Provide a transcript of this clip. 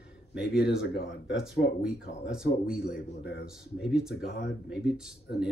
Maybe it is a god. That's what we call it. That's what we label it as. Maybe it's a god. Maybe it's an